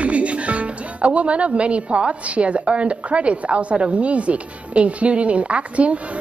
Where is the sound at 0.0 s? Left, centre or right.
Right.